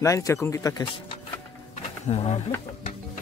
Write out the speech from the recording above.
Nah, ini jagung kita, guys. Nah.